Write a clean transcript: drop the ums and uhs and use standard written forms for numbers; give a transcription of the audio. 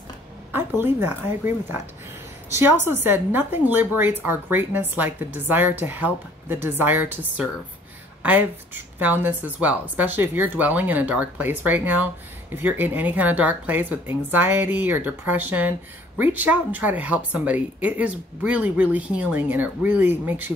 I believe that. I agree with that. She also said, nothing liberates our greatness like the desire to help, the desire to serve. I've found this as well, especially if you're dwelling in a dark place right now. If you're in any kind of dark place with anxiety or depression, reach out and try to help somebody. It is really, really healing, and it really makes you